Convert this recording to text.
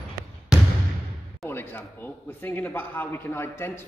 Example, we're thinking about how we can identify.